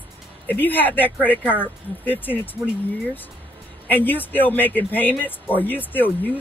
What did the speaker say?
If you had that credit card for 15 to 20 years and you're still making payments or you're still using